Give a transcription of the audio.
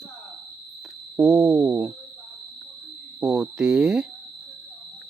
ও, ওতে।